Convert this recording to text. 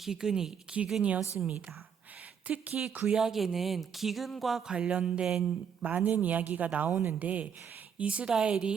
기근이었습니다. 특히 구약에는 기근과 관련된 많은 이야기가 나오는데 이스라엘이